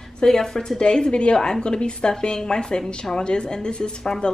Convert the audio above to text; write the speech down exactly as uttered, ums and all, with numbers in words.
So yeah, for today's video, I'm going to be stuffing my savings challenges, and this is from the